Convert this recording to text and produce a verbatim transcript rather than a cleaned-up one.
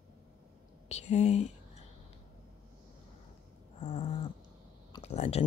Okay. Uh, Legend.